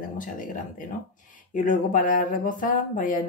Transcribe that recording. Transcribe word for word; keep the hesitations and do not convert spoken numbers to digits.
Como sea de grande, ¿no? Y luego para rebozar vais a